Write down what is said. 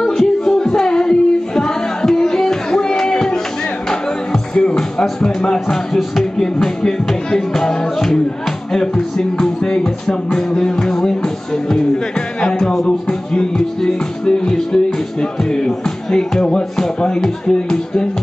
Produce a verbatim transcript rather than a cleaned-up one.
You so bad, it's my biggest wish. Go. I spend my time just thinking, thinking, thinking about you. Every single day, yes, I'm really, really missing you. And all those things you used to, used to, used to, used to do. Hey girl, what's up? I used to, used to.